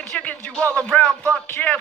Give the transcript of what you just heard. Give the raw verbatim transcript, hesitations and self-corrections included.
Chickens you all around, fuck yeah.